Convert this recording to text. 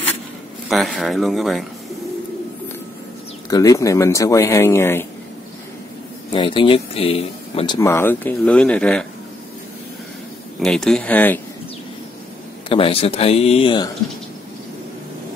Tai hại luôn các bạn. Clip này mình sẽ quay 2 ngày. Ngày thứ nhất thì mình sẽ mở cái lưới này ra. Ngày thứ hai các bạn sẽ thấy.